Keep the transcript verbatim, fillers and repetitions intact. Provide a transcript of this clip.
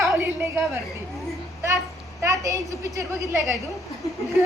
सावली लय घाबरते. ता तात्या पिक्चर बघितलाय काय तू?